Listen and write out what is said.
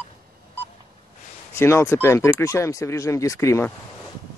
Сигнал цепляем. Переключаемся в режим дискрима.